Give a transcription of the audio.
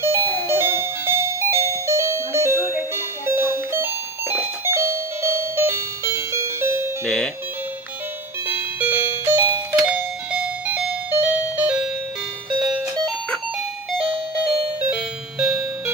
Dek.